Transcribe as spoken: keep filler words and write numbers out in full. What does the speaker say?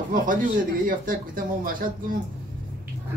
ما خالی بوده دیگه. این هفته گفتم ما مشهد گم.